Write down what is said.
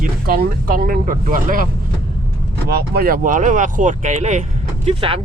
กินกองกองหนึ่งด่วนๆเลยครับ บอกมาอย่าบอกเลยว่าโคตรไกลเลย13